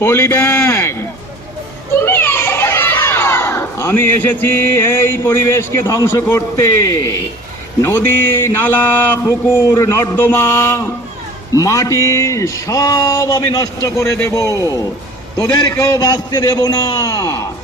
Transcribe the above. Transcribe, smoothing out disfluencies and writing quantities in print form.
Polybag. আমি এসেছি এই পরিবেশকে ধ্বংস করতে। নদী, নালা, পুকুর, নর্দমা, মাটি সব আমি নষ্ট করে দেব। তোদেরকেও বাঁচতে দেব না।